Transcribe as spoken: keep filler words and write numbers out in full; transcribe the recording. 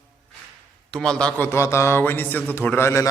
तुम्हाला दाखवतो आता वहिनीच त्यांचं थोडं राहिलेलं.